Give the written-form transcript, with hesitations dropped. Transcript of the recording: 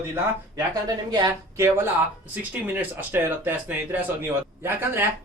ಯಾಕಂದ್ರೆ ನಿಮ್ಗೆ ಕೇವಲ 60 ಮಿನಿಟ್ಸ್ ಅಷ್ಟೇ ಇರುತ್ತೆ ಸ್ನೇಹಿತರೆ. ಸೊ ನೀವು ಯಾಕಂದ್ರೆ.